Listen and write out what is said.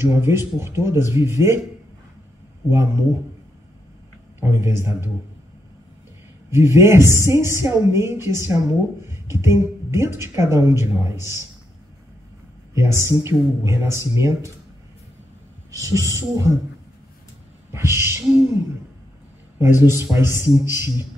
De uma vez por todas, viver o amor ao invés da dor. Viver essencialmente esse amor que tem dentro de cada um de nós. É assim que o Renascimento sussurra baixinho, mas nos faz sentir.